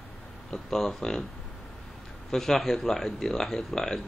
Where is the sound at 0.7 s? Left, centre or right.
Centre.